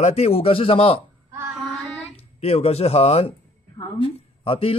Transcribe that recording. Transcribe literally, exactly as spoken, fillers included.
来，第五个是什么？横。第五个是横。横。好，第。